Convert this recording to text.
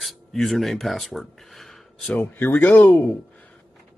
Username, password. So here we go.